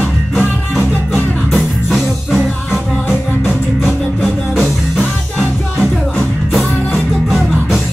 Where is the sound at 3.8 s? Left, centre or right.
Centre.